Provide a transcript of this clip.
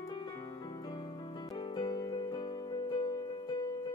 (no speech)